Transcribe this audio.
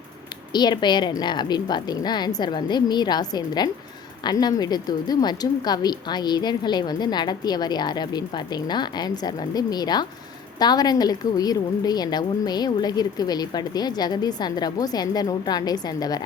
இயற்பெயர் என்ன அப்படின்னு பார்த்தீங்கன்னா ஆன்சர் வந்து மீ ராசேந்திரன். அன்னம் விடுதூது மற்றும் கவி ஆகிய இதழ்களை வந்து நடத்தியவர் யார் அப்படின்னு பார்த்தீங்கன்னா ஆன்சர் வந்து மீரா. தாவரங்களுக்கு உயிர் உண்டு என்ற உண்மையை உலகிற்கு வெளிப்படுத்திய ஜெகதீஷ் சந்திரபோஸ் எந்த நூற்றாண்டை சேர்ந்தவர்?